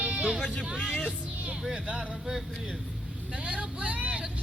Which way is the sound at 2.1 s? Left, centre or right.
Centre.